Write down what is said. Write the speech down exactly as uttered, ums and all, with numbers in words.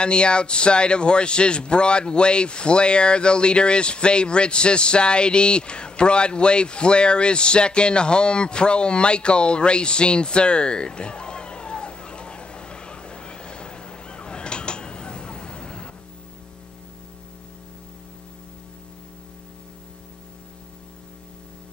On the outside of horses, Broadway Flair. The leader is Favorite Society. Broadway Flair is second. Home Pro Michael racing third.